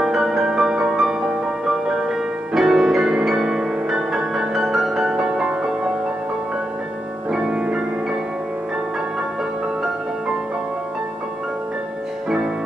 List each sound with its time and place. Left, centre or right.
0.0 s music: centre
7.2 s music: centre